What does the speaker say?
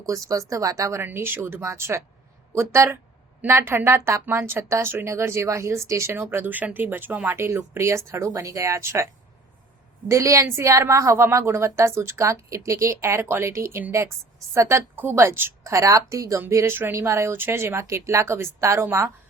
લોકો સ્વસ્થ વાતાવરણની શોધમાં છે. ઉત્તરના ઠંડા તાપમાન છતાં શ્રીનગર જેવા હિલ સ્ટેશનો પ્રદૂષણથી બચવા માટે લોકપ્રિય સ્થળો બની ગયા છે. દિલ્હી એનસીઆરમાં હવામાં ગુણવત્તા સૂચકાંક એટલે કે air quality index સતત ખૂબ જ ખરાબથી ગંભીર શ્રેણીમાં રહ્યો છે, જેમાં કેટલાક વિસ્તારોમાં.